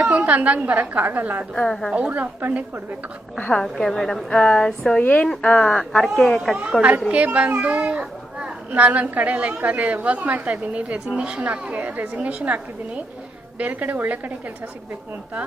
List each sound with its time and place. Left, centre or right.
0.1 s a child's voice: right
1.5 s speech: centre
2.0 s a child's voice: right
3.5 s speech: centre
4.9 s speech: left
6.0 s speech: centre
7.1 s a child's voice: right
13.6 s a child's voice: right